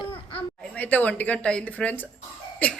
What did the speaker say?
Time అయితే 1 గంట అయింది ఫ్రెండ్స్.